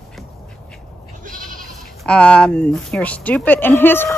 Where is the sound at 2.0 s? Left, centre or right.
Centre.